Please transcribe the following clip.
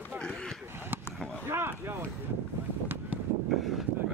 Ja!